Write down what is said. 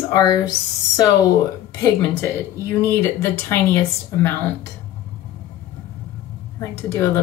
Are so pigmented. You need the tiniest amount. I like to do a little.